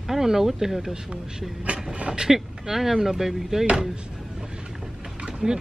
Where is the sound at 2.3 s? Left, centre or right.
Centre.